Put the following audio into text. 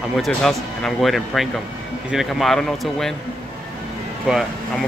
I'm going to his house and I'm going ahead and prank him. He's gonna come out, I don't know till when, but I'm gonna